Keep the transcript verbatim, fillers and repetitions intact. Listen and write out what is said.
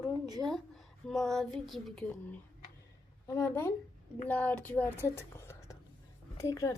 Vurunca mavi gibi görünüyor. Ama ben laciverte tıkladım. Tekrar.